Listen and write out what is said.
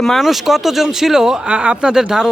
মানুষ কতজন ছিল আপনাদের ধারণা?